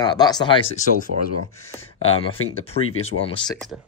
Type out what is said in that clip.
That's the highest it sold for as well. I think the previous one was 60.